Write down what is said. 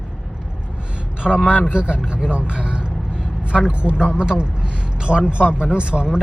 ทรมานคือกันครับพี่น้องค่ะ ฟันคุดเนาะมันต้องถอนพร้อมกันทั้งสองมัน